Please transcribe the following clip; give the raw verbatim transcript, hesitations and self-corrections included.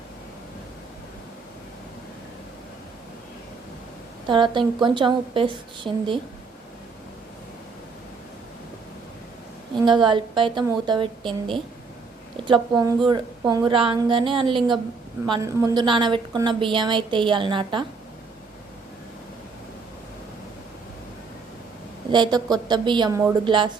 తర్వాత ఇంకొంచెం ఉప్పు వేసింది. ఇంకా కలిపి అయితే మూత పెట్టింది. ఇట్లా పొంగు పొంగు రాగానే అందులో ఇంకా ముందు నానబెట్టుకున్న బియ్యం అయితే వేయాలన్నట. ఇదైతే కొత్త బియ్యం మూడు గ్లాసులు.